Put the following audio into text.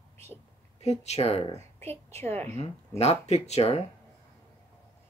Picture. Picture. Not picture.